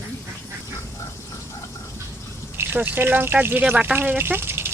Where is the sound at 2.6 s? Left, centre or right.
Right.